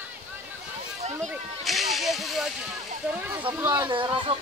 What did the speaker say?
Смотри, первый я забил один, второй забил. Разобрали, разобрали.